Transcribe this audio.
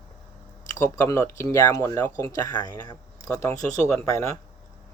ครบกำหนดกินยาหมดแล้วคงจะหายนะครับ ก็ต้องสู้ๆกันไปเนาะ